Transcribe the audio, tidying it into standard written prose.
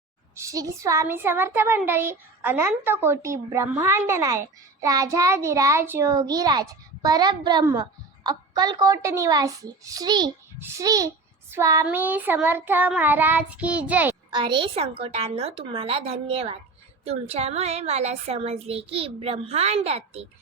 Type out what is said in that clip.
श्री स्वामी समर्थ मंडळी, अनंत कोटी ब्रह्मांड नायक राजाधिराज योगीराज परब्रह्म अक्कलकोट निवासी श्री श्री स्वामी समर्थ महाराज की जय. अरे संकटांनो, तुम्हाला धन्यवाद. तुमच्यामुळे मला समजले की ब्रह्मांडातील.